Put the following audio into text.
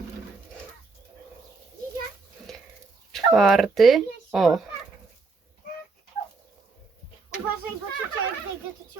Czwarty. O. Uważaj, bo ciocia jak zejdzie, to cię